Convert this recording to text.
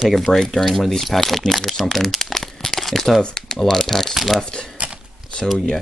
Take a break during one of these pack openings or something. I still have a lot of packs left. So yeah.